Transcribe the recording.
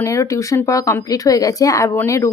বোনেরও tuition পড়া complete হয়ে গেছে, আর বোনের।